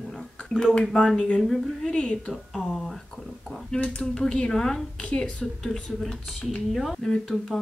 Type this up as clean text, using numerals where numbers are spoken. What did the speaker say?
Mulac Glowy Bunny, che è il mio preferito. Oh, eccolo qua. Ne metto un pochino anche sotto il sopracciglio, ne metto un po'